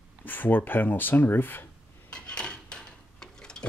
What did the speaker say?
4-panel sunroof.